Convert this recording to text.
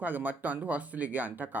ಹಾಗೆ ಮತ್ತೊಂದು ಹೊಸಲಿಗೆ ಅಂತ.